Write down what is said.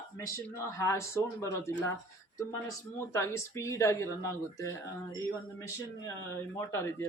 Machine sound ಬರೋದಿಲ್ಲ, ತುಂಬಾ ಸ್ಮೂತಾಗಿ ಸ್ಪೀಡಾಗಿ ರನ್ ಆಗುತ್ತೆ. ಈ ಒಂದು ಮೆಷಿನ್ ಮೋಟಾರ್ ಇದೆಯಲ್ಲ.